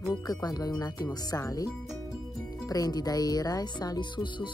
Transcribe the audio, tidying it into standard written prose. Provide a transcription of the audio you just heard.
Quando hai un attimo sali, prendi da Era e sali su su.